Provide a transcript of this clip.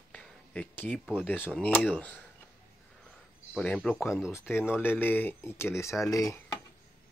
Equipos de sonidos. Por ejemplo, cuando usted no le lee y que le sale.